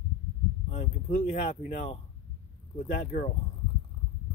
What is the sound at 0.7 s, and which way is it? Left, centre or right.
Speech, left.